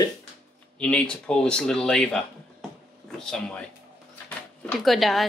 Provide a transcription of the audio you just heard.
You need to pull this little lever some way. You've got that.